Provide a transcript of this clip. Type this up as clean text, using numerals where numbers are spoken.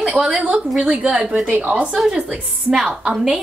Well, they look really good, but they also just like smell amazing.